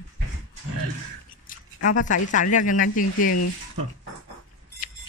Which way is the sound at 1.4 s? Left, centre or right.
Left.